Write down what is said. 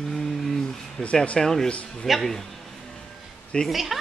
Does it have sound or just Yep. video? So you can Say hi.